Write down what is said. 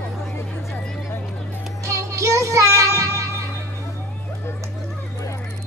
Thank you, sir.